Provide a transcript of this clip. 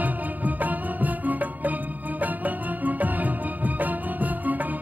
(no speech)